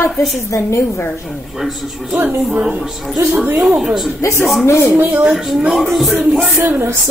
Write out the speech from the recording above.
Like this is the new version. What new version? This is the old version. This is new. This was made like in 1977 or